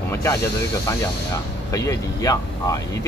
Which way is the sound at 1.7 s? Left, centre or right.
Centre.